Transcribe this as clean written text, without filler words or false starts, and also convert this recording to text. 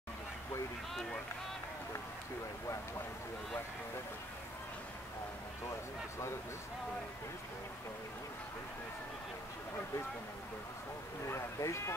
Just waiting for the 2A West, 1A, 2A West to finish. Baseball, baseball, probably worse. Baseball, softball. Probably baseball not as bad as softball. Yeah, baseball.